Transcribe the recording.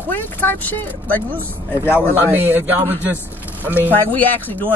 Quick type shit. Like, was, If y'all was I mean, if y'all was just, I mean, like we actually doing.